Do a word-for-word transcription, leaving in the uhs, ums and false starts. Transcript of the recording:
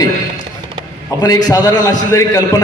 आपण एक साधारण अशी जरी कल्पना.